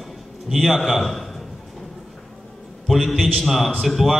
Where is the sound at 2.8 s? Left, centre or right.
Centre.